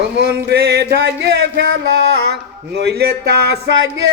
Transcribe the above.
মন রে ঢালে ফেলা, নইলে তা সাইলে।